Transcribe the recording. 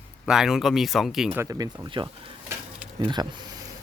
ปลายนู้นก็มี2กิ่งก็จะเป็น2ช่อ นี่นะครับ